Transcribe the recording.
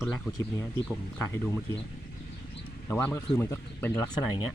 ต้นแรกของคลิปนี้ที่ผมถ่ายให้ดูเมื่อกี้ แต่ว่ามันก็คือมันก็เป็นลักษณะอย่างเงี้ย